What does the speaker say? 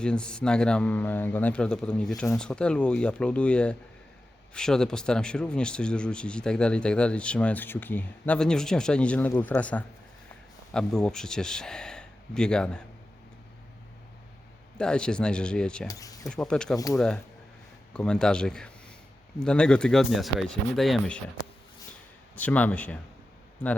Więc nagram go najprawdopodobniej wieczorem z hotelu i uploaduję. W środę postaram się również coś dorzucić i tak dalej, i tak dalej, trzymając kciuki. Nawet nie wrzuciłem wczoraj niedzielnego ultrasa, a było przecież biegane. Dajcie znać, że żyjecie. Jakaś łapeczka w górę, komentarzyk. Danego tygodnia, słuchajcie, nie dajemy się. Trzymamy się.